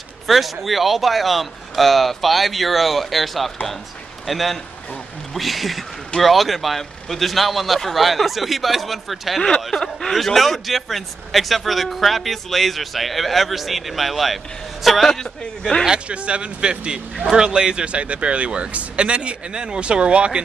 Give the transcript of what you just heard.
First, we all buy €5 airsoft guns, and then we're all gonna buy them, but there's not one left for Riley, so he buys one for $10. There's no difference except for the crappiest laser sight I've ever seen in my life. So Riley just paid a good extra $7.50 for a laser sight that barely works. And then we're walking.